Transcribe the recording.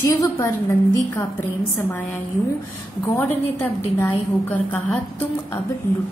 शिव पर नंदी का प्रेम समाया यूं, गॉड ने तब डिनाई होकर कहा तुम अब।